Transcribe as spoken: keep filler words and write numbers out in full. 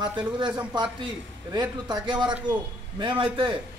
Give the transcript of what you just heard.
మా తెలుగుదేశం పార్టీ రేట్లు తగ్గే వరకు మేమైతే.